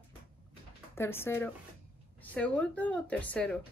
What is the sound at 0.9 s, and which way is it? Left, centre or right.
Speech, centre.